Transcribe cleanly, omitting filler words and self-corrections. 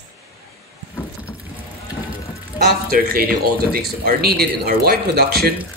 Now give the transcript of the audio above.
After cleaning all the things that are needed in our wine production,